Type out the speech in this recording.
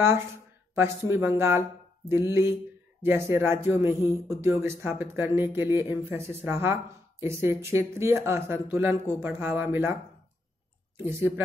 महाराष्ट्र, पश्चिमी बंगाल, दिल्ली जैसे राज्यों में ही उद्योग स्थापित करने के लिए एम्फेसिस रहा। इससे क्षेत्रीय असंतुलन को बढ़ावा मिला। इसी।